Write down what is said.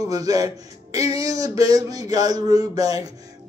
Was at 80 in the bed, we got the root back.